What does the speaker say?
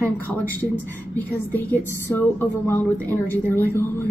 College students, because they get so overwhelmed with the energy. They're like, oh my